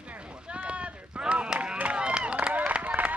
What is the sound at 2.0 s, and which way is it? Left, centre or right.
Run, right.